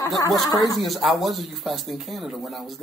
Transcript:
What's crazy is I was a youth pastor in Canada when I was